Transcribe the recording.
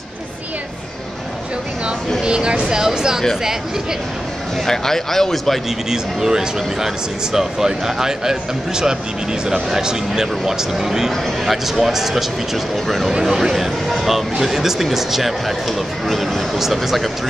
To see us joking off and being ourselves on set. I always buy DVDs and Blu-rays for the behind-the-scenes stuff. Like I'm pretty sure I have DVDs that I've actually never watched the movie. I just watch the special features over and over and over again. Because this thing is jam-packed full of really, really cool stuff. There's like a 3